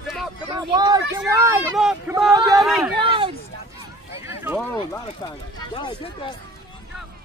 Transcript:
Come up, come on, wide, get wide. Come up, come on, Devin. Wide. Whoa, a lot of time. Yeah, get that.